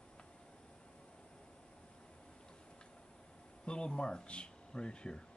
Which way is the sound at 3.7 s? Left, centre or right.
Left.